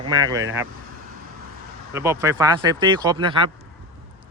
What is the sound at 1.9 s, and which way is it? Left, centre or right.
Speech, centre.